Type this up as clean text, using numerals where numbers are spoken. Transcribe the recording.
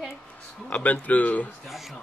I've been through.